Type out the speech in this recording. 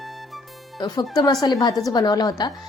फक्त मसाले भातच बनवला होता.